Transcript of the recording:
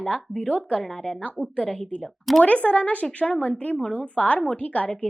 विरोध करणाऱ्यांना उत्तरही दिलं. मोरे सरांना शिक्षण मंत्री म्हणून फार मोठी कारकीर्द.